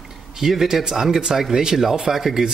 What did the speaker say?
Hier wird jetzt angezeigt, welche Laufwerke